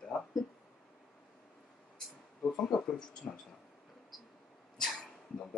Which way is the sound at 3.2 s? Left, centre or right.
Centre.